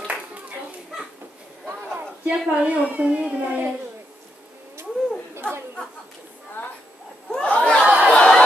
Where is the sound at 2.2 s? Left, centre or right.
Right.